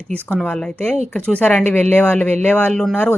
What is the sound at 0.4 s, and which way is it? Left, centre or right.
Speech, left.